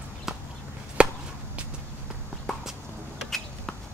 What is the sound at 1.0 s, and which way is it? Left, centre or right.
Chop, right.